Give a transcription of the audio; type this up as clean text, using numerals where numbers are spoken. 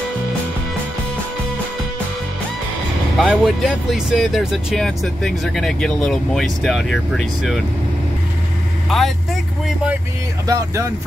I would definitely say there's a chance that things are gonna get a little moist out here pretty soon. I think we might be about done.